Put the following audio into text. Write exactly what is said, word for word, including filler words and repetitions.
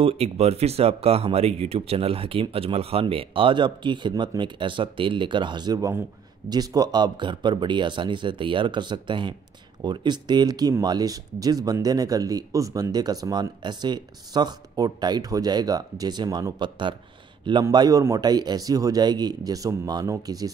तो एक बार फिर से आपका हमारे यूट्यूब चैनल हकीम अजमल ख़ान में आज आपकी खिदमत में एक ऐसा तेल लेकर हाजिर हुआ हूँ जिसको आप घर पर बड़ी आसानी से तैयार कर सकते हैं। और इस तेल की मालिश जिस बंदे ने कर ली उस बंदे का सामान ऐसे सख्त और टाइट हो जाएगा जैसे मानो पत्थर। लंबाई और मोटाई ऐसी हो जाएगी जैसे मानो किसी।